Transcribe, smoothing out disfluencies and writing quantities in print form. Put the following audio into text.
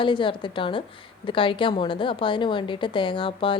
ചേർത്തിട്ടാണ് ഇത് കഴിക്കാൻ പോണത്. അപ്പോൾ അതിന് വേണ്ടിയിട്ട് തേങ്ങാപ്പാൽ.